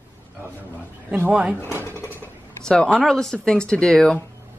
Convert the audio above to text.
Oh, never mind. In Hawaii. So on our list of things to do,